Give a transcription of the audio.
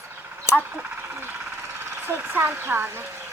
80 tane.